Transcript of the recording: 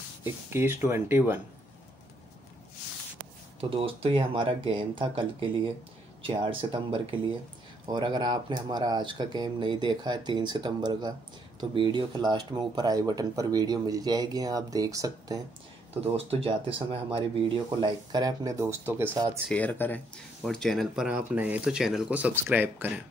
21 21। तो दोस्तों ये हमारा गेम था कल के लिए 4 सितंबर के लिए। और अगर आपने हमारा आज का गेम नहीं देखा है 3 सितंबर का, तो वीडियो के लास्ट में ऊपर आई बटन पर वीडियो मिल जाएगी, आप देख सकते हैं। तो दोस्तों जाते समय हमारी वीडियो को लाइक करें, अपने दोस्तों के साथ शेयर करें और चैनल पर आप नए हैं तो चैनल को सब्सक्राइब करें।